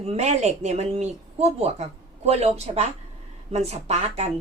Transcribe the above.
แม่เหล็กเนี่ยมันมีขั้วบวกกับขั้วลบใช่ปะ มัน spark กัน